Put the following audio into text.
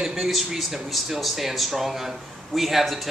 The biggest reason that we still stand strong on, we have the